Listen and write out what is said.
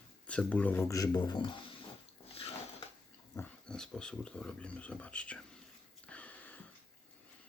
Cebulowo-grzybową. No, w ten sposób to robimy, zobaczcie.